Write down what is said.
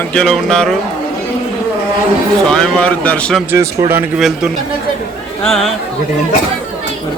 సంఖ్యలో ఉన్నారు. స్వామివారి దర్శనం చేసుకోవడానికి వెళ్తున్నారు.